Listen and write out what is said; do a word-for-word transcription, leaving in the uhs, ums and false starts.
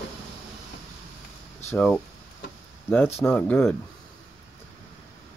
So that's not good.